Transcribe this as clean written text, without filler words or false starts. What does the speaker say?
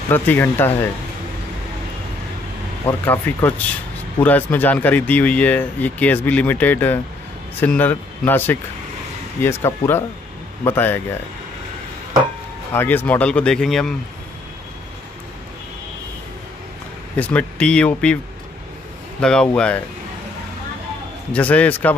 प्रति घंटा है। और काफ़ी कुछ पूरा इसमें जानकारी दी हुई है। ये KSB limited Sinnar Nashik, ये इसका पूरा बताया गया है। आगे इस मॉडल को देखेंगे हम। इसमें TOP लगा हुआ है। जैसे इसका।